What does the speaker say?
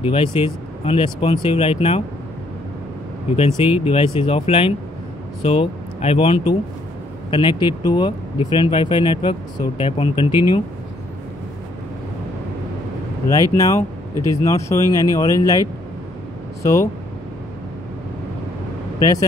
Device is unresponsive right now. You can see device is offline. So I want to connect it to a different Wi-Fi network. So tap on continue. Right now it is not showing any orange light. So press